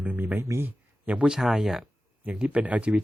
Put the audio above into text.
หนึ่งมีไหมมี อย่างผู้ชายอ่ะอย่างที่เป็น LGBT